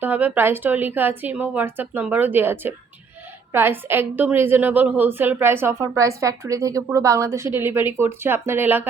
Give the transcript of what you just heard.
হবে। প্রাইসটাও লেখা আছে, ইমো হোয়াটসঅ্যাপ নাম্বারও দেওয়া আছে। প্রাইস একদম reasonable, wholesale price, offer price. Factory থেকে পুরো বাংলাদেশে ডেলিভারি করছে আপনার এলাকায়।